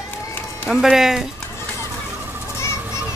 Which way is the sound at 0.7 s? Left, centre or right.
Centre.